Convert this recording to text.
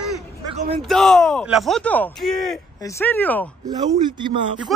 ¡Me comentó! ¿La foto? ¿Qué? ¿En serio? La última. ¿Y